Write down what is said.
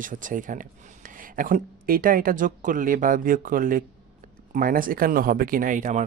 হচ্ছে এখানে। এখন এটা এটা যোগ করলে বা বিয়োগ করলে -51 হবে কি না, এটা আমার।